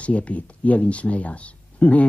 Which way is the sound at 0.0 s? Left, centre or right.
Left.